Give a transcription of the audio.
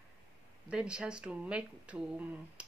Then she has to make to.